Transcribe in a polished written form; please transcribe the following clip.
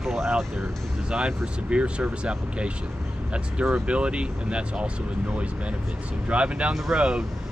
Out there is designed for severe service application. That's durability, and that's also a noise benefit. So driving down the road,